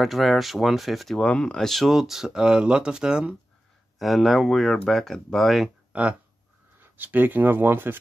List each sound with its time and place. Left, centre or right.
0.0 s speech: centre
1.2 s speech: centre
4.0 s speech: centre
6.8 s speech: right